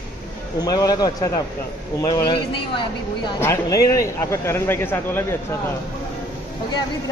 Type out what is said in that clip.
उमर वाला तो अच्छा था आपका, उमर वाला। रिलीज नहीं हुआ है अभी, वही आ रहा है। हाँ, नहीं, आपका करण भाई के साथ वाला भी अच्छा था। हो गया अभी।